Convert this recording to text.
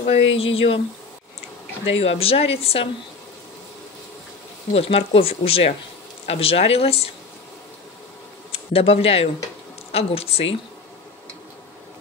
Ее, даю обжариться. Вот морковь уже обжарилась. Добавляю огурцы.